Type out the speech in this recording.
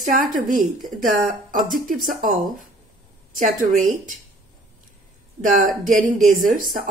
Start with the objectives of Chapter 8, The Daring Deserts.